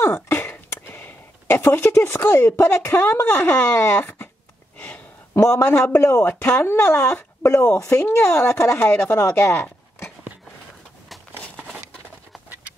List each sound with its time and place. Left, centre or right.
0.0 s speech: left
5.3 s speech: left
7.7 s speech: left
11.5 s a sound: centre